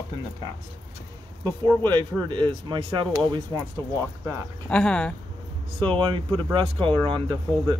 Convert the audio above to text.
In the past. Before, what I've heard is my saddle always wants to walk back. So I put a breast collar on to hold it.